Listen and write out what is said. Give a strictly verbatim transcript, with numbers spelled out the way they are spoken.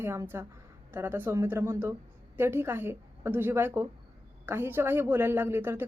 आमचा. तर आता सौमित्र म्हणतो, ते ठीक आहे, पण तुझी बायको काहीच्या काही बोलायला लागली तर ते.